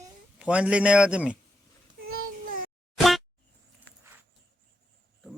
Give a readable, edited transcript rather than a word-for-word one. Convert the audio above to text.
Phone લઈને આવ્યા તમે?